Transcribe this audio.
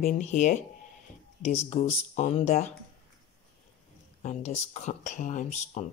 Here, this goes under and this climbs on.